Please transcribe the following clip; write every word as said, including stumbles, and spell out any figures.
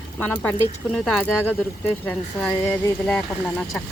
మనం పండించుకుని తాజాగా దొరుకుతాయి ఫ్రెండ్స్, ఏది ఇది లేకుండా చక్క.